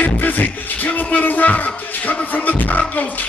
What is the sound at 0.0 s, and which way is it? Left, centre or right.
Music, left.